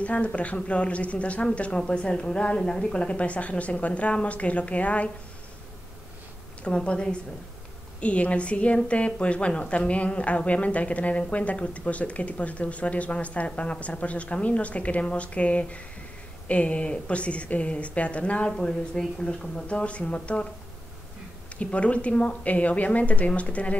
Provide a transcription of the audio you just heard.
Por ejemplo, los distintos ámbitos, como puede ser el rural, el agrícola, qué paisaje nos encontramos, qué es lo que hay, como podéis ver. Y en el siguiente, pues bueno, también obviamente hay que tener en cuenta qué tipos de usuarios van a pasar por esos caminos, que queremos que, pues si es peatonal, pues vehículos con motor, sin motor. Y por último, obviamente tuvimos que tener